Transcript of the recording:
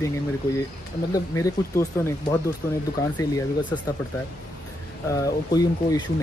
देंगे मेरे को ये, मतलब मेरे कुछ दोस्तों ने, बहुत दोस्तों ने दुकान से लिया because सस्ता पड़ता है, और कोई उनको इशू।